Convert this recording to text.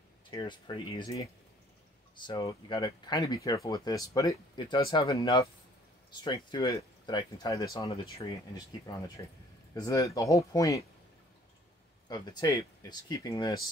Tears pretty easy. So you got to kind of be careful with this, but it does have enough strength to it that I can tie this onto the tree and just keep it on the tree. Because the whole point of the tape is keeping this.